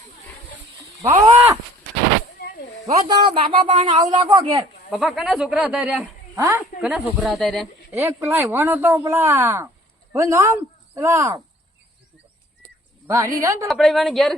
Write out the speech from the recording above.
બાબા, વાત તારો બાપા પાસે આવું લાગો ઘેર. બાપા, કના છોકરા હતા રહ્યા? હા? કના છોકરા હતા રહ્યા? એક પેલા એવાનો હતો, પેલા શું નામ, પેલા ભારી રહ્યા ને પેલા. આપણે ઈવાને ઘેર.